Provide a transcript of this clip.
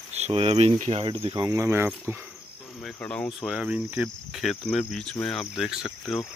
Soybean की height दिखाऊंगा मैं आपको। तो मैं खड़ा हूँ सोयाबीन के खेत में, बीच में आप देख सकते हो।